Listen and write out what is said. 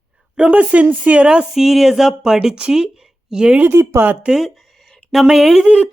ரொம்ப சின்சியராக சீரியஸாக படித்து எழுதி பார்த்து நம்ம எழுதியிருக்க.